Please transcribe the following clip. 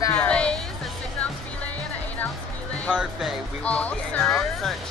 Filets, a 6-ounce filet and an 8-ounce filet. Perfect. We want the 8 ounce.